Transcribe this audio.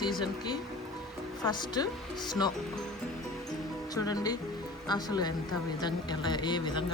సీజన్కి first snow చూడండి. అసలు ఎంత విధంగా, ఎలా ఏ విధంగా.